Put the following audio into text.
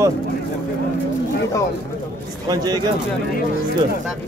Sut qancha ekan? Suti.